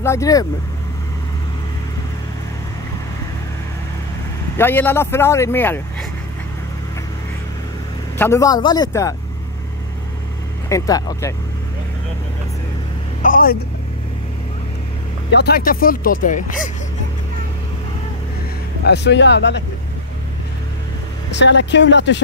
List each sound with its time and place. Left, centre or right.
0.0 s speech: centre
4.6 s speech: centre
8.2 s speech: centre
10.7 s speech: centre
13.2 s speech: left
15.3 s speech: left
18.9 s speech: left
21.4 s speech: left